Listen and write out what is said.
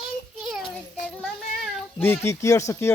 দি কি কি হচ্ছে, কি?